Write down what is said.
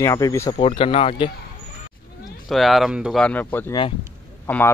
यहाँ पे भी सपोर्ट करना आगे। तो यार हम दुकान में पहुँच गए। हमारा।